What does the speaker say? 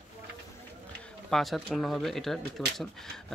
5 হাত ওড়না হবে এটা, দেখতে পাচ্ছেন।